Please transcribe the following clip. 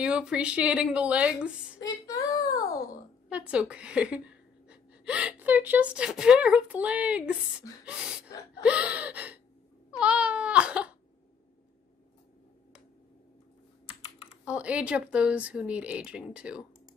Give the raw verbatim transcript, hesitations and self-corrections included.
You appreciating the legs? They fell! That's okay. They're just a pair of legs. Ah! I'll age up those who need aging too.